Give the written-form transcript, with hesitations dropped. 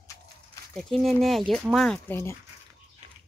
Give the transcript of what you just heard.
แต่ที่แน่ๆเยอะมากเลยเนี่ย